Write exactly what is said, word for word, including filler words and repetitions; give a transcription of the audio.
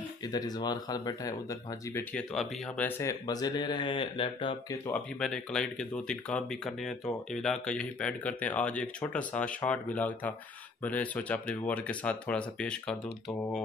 इधर रिजवान खान बैठा है, उधर भाजी बैठी है। तो अभी हम ऐसे मज़े ले रहे हैं लैपटॉप के। तो अभी मैंने क्लाइंट के दो तीन काम भी करने हैं, तो व्लॉग का यहीं पे एंड करते हैं। आज एक छोटा सा शॉर्ट व्लॉग था, मैंने सोचा अपने व्यूअर के साथ थोड़ा सा पेश कर दूँ। तो।